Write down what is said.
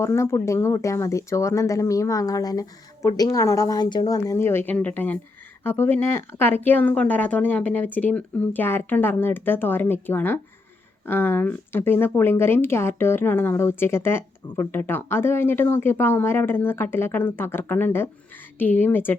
ചോറിന് പുഡിങ് കൂട്ടിയാൽ മതി. ചോറിന് എന്തായാലും മീൻ വാങ്ങാനുള്ളതിന് പുഡിങ് ആണോടാ വാങ്ങിച്ചുകൊണ്ട് വന്നതെന്ന് ചോദിക്കുന്നുണ്ട് കേട്ടോ ഞാൻ. അപ്പോൾ പിന്നെ കറിക്ക് ഒന്നും കൊണ്ടുവരാത്തതുകൊണ്ട് ഞാൻ പിന്നെ ഇച്ചിരി ക്യാരറ്റ് ഉണ്ടായിരുന്നു എടുത്ത് തോരൻ വെക്കുവാണ്. അപ്പോൾ ഇന്ന് പുളിങ്കറിയും ക്യാരറ്റ് തോരനാണ് നമ്മുടെ ഉച്ചക്കത്തെ ഫുഡ് കേട്ടോ. അത് കഴിഞ്ഞിട്ട് നോക്കിയപ്പോൾ അവന്മാർ അവിടെ ഇരുന്ന് കട്ടിലൊക്കെ കിടന്ന് തകർക്കണുണ്ട്, ടിവിയും വെച്ചിട്ട്.